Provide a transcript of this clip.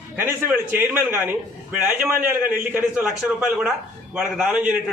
కనీసం వీళ్ళ చైర్మన్ కానీ వీళ్ళ యాజమాన్యాలు కానీ వెళ్ళి కనీసం ₹1,00,000 కూడా వాళ్ళకి దానం చేయనటువంటి.